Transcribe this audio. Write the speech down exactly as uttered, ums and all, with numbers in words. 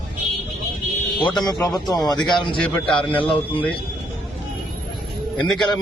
కూటమి ప్రభుత్వం అధికారం చేపట్టి ఆరు నెలలు అవుతుంది. ఎన్నికల.